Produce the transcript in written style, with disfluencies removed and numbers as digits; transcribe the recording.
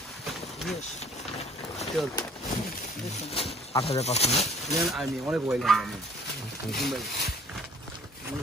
8500 না? আর্মি অনেক ওয়েল।